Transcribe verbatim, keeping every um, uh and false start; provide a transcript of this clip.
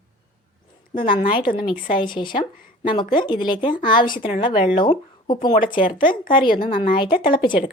ഇത് നന്നായിട്ടൊന്ന് മിക്സായ ശേഷം നമുക്ക് ഇതിലേക്ക് ആവശ്യത്തിനുള്ള വെള്ളവും ഉപ്പും കൂടെ ചേർത്ത് കറിയൊന്ന് നന്നായിട്ട് തിളപ്പിച്ചെടുക്കണം.